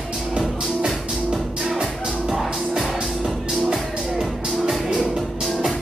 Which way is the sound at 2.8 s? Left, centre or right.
Centre.